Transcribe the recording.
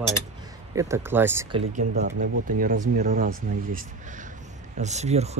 Это классика легендарная. Вот они, размеры разные есть. Сверху.